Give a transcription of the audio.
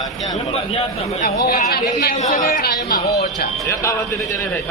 51 નીચે નહીં થાય.